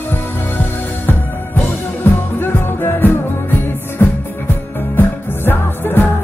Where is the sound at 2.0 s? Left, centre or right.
Left.